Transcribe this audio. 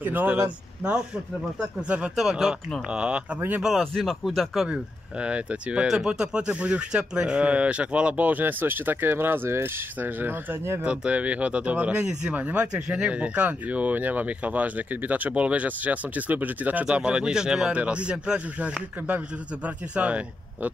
No len na okno treba tako zavetovať okno, aby nebola zima chudákovi. Hej, to ti verím. Potom bude už teplejšie. Ej, však chvála Bohu, že nie sú ešte také mrazy, vieš, takže no, to neviem. Toto je výhoda dobrá. to Vám není zima, nemáte že nech bokanč. Ju, nemám, Michal, vážne, keď by dačo bolo, vieš, ja som ti sľúbil, že ti dačo dám, ale nič nemám teraz. Idem preč už, ja zvyknem baviť toto Bratislavu.